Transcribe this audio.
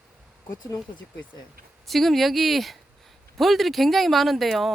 고추 농사 짓고 있어요. 지금 여기 벌들이 굉장히 많은데요.